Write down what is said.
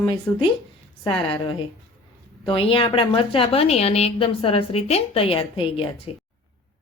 સમય સુધી સારા રહે. તો અહીંયા આપણા મરચાં બની અને એકદમ સરસ રીતે તૈયાર થઈ ગયા છે.